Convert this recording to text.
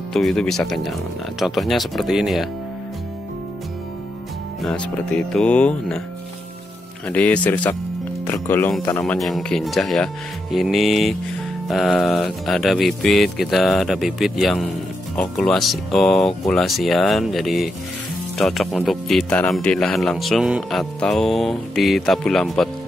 Itu bisa kenyang. Nah, contohnya seperti ini ya. Nah, seperti itu. Nah, jadi sirsak tergolong tanaman yang genjah ya. Ini ada bibit, kita ada bibit yang okulasian, jadi cocok untuk ditanam di lahan langsung atau di tabulampot.